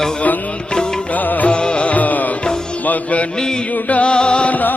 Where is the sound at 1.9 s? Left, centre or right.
Left.